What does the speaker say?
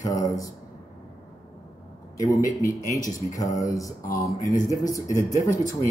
Because it would make me anxious because, and there's a difference between